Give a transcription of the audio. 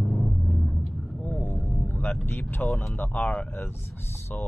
Oh, that deep tone on the R is so